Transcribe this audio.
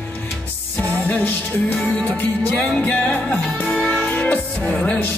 Szeresd őt, aki gyenge, szeresd.